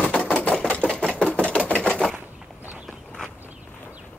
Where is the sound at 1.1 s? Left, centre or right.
Left.